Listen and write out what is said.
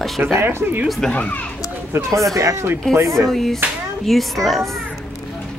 Because they actually use them. It's a toy that they actually play with. It's so useless.